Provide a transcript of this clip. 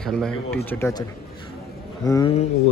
ख़याल में टीचर टाचर। वो।